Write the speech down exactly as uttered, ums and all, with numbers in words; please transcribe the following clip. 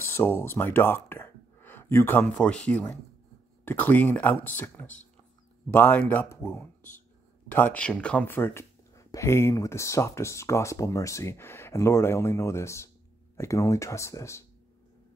Souls, my doctor, you come for healing, to clean out sickness, bind up wounds, touch and comfort pain with the softest gospel mercy. And Lord, I only know this. I can only trust this.